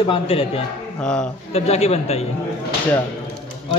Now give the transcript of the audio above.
बांधते रहते हैं। हाँ। तब जाके बनता है ये। अच्छा। और।